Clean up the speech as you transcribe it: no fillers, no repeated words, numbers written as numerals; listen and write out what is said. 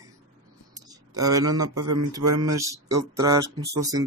Está a ver, não dá para ver muito bem, mas ele traz como se fossem.